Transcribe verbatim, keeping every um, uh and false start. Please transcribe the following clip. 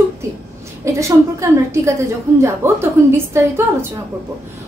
চুক্তি। এটা সম্পর্কে আমরা টিকাতে যখন যাব তখন বিস্তারিত আলোচনা করব।